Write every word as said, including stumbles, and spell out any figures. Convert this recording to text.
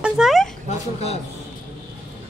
कौन सा है? खासुल खास।